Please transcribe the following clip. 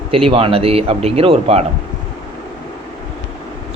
தெளிவானது அப்படிங்கிற ஒரு பாடம்.